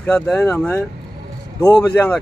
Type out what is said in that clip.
का दिन हमें 2 बजे का।